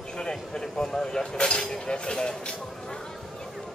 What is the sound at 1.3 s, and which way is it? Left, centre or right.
Speech, left.